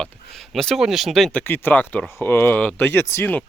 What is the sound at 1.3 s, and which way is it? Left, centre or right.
Speech, left.